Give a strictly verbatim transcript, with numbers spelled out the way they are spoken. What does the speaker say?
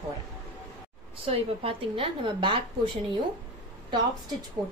போகிறேன். ஸோ இப்போ பார்த்தீங்கன்னா நம்ம பேக் போர்ஷனையும் டாப் ஸ்டிச் போட்டு.